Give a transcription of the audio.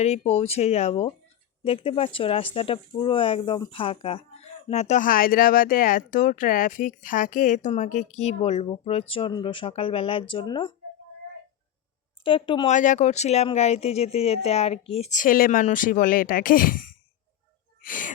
পৌঁছে যাব। দেখতে পাচ্ছ রাস্তাটা পুরো একদম ফাঁকা। না তো হায়দ্রাবাদে এত ট্রাফিক থাকে, তোমাকে কি বলবো, প্রচণ্ড সকালবেলার জন্য। তো একটু মজা করছিলাম গাড়িতে যেতে যেতে আর কি, ছেলে মানুষই বলে এটাকে।